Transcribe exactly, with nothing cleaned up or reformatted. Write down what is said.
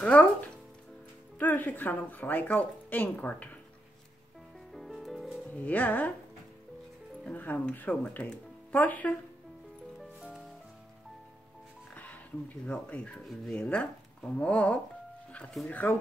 Groot. Dus ik ga hem gelijk al inkorten. Ja. En dan gaan we hem zo meteen passen. Dan moet hij wel even willen. Kom op. Dan gaat hij weer groot.